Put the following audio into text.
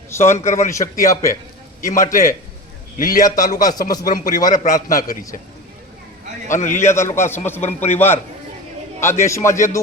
સહન કરવાની શક્તિ આપે એ માટે લીલિયા તાલુકા સમસ્ત બ્રહ્મ પરિવારે પ્રાર્થના કરી છે. અને લીલિયા તાલુકા સમસ્ત બ્રહ્મ પરિવાર આ દેશમાં જે દુઃખ